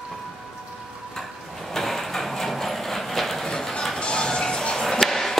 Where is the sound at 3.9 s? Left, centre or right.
Left; by 5.3 s centre.